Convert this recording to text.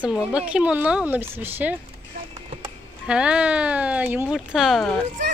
Mı? Bakayım ona bir şey. Ha, yumurta.